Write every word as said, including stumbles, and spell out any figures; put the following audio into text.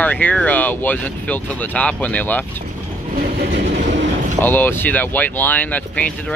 Car here uh, wasn't filled to the top when they left. Although, see that white line that's painted right?